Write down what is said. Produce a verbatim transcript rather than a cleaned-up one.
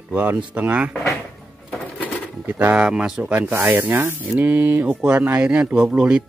Dua on setengah. Kita masukkan ke airnya. Ini ukuran airnya dua puluh liter.